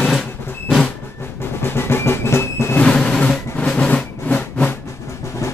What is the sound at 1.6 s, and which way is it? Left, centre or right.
Drum, left.